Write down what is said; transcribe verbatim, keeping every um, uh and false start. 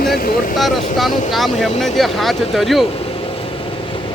ને જોડતા રસ્તાનું કામ એમણે જે હાથ ધર્યું.